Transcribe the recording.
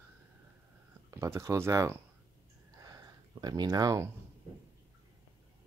About to close out. Let me know.